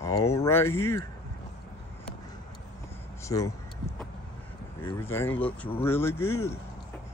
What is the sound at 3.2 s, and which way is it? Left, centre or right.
Speech, centre.